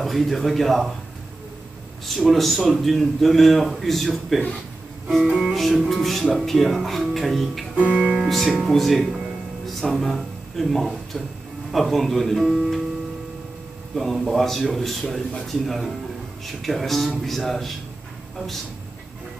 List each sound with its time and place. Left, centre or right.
0.0 s a man's voice: centre
2.0 s a man's voice: centre
5.5 s a man's voice: centre
7.9 s speech: centre
8.2 s a man's voice: centre
13.9 s a man's voice: centre